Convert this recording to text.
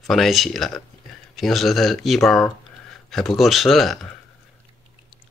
放在一起了。平时它一包还不够吃了。